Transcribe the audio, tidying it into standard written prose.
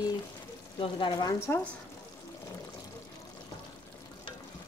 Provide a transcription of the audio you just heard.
Los garbanzos.